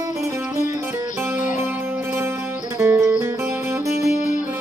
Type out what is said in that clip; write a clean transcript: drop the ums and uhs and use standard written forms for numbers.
(no speech)